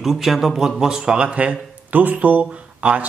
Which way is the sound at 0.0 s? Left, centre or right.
Centre.